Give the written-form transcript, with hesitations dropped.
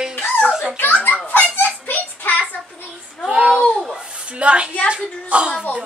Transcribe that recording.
Or something. Go to Princess Peach Castle, please. No! Flight. We have to do this level.